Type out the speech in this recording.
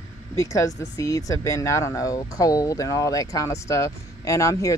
because the seeds have been, I don't know, cold and all that kind of stuff. And I'm here.